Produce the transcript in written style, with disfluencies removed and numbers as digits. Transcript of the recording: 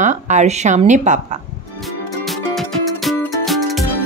আর সামনে পাপা।